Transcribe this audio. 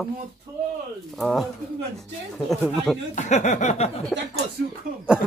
Một thôi. Một gần chết rồi, hai đứa chắc có sự không.